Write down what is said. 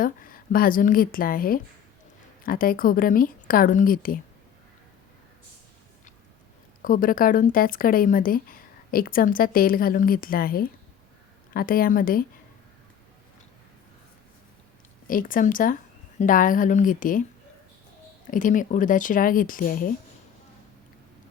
भाजून घेतलं आहे. आता हे खोबरं मी काढून घेते. खोबरं काढून त्याच कढईमध्ये 1 चमचा तेल घालून घेतलं आहे. आता यामध्ये 1 चमचा डाळ घालून घेते. इथे मी उडदाची डाळ घेतली आहे.